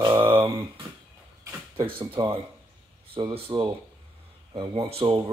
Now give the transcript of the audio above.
Takes some time. So this little once over.